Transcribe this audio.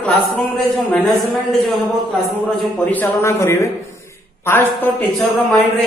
Classroom ରେ ଯୋଉ management ଯୋଉ ହେବ, କ୍ଲାସରୁମ ର ଯୋଉ ପରିଚାଳନା କରିବେ, ଫାର୍ଷ୍ଟ ତ ଟିଚର ର ମାଇଣ୍ଡ ରେ।